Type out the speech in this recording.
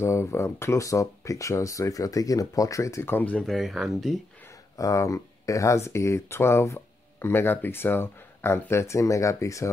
Of close-up pictures. So if you're taking a portrait, it comes in very handy. It has a 12 megapixel and 13 megapixel.